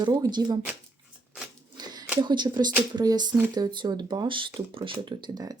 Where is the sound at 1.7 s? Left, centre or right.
Right.